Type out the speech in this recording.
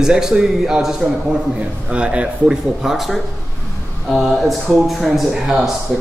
It's actually just around the corner from here, at 44 Park Street. It's called Transit House.